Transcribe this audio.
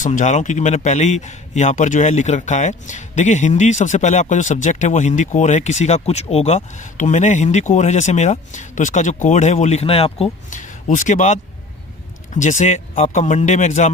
समझा रहा हूँ क्योंकि मैंने पहले ही यहाँ पर जो है लिख रखा है। देखिए हिंदी सबसे पहले आपका जो सब्जेक्ट है वो हिंदी कोर है, किसी का कुछ होगा तो मैंने हिंदी कोर है जैसे मेरा, तो इसका जो कोड है वो लिखना है आपको। उसके बाद जैसे आपका मंडे में एग्जाम।